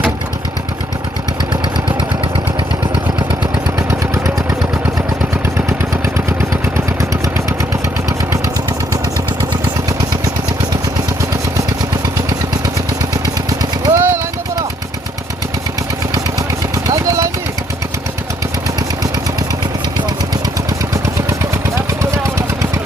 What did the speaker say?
ওই লাইন দে তোরা, লাইন দে, লাইন দি।